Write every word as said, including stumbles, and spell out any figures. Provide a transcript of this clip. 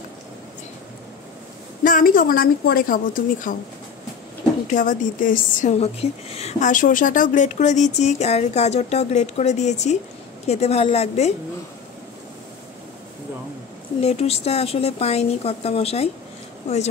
না আমি খাবো না, আমি পরে খাবো, তুমি খাও। উঠে আবার দিতে এসছে আমাকে। আর শসাটাও গ্রেট করে দিয়েছি, আর গাজরটাও গ্রেট করে দিয়েছি, খেতে ভালো লাগবে। লেটুসটা আসলে পাইনি কর্তামশাই, ওই।